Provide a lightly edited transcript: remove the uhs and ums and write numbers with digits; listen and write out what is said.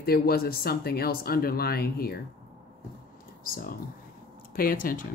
There wasn't something else underlying here. So pay attention.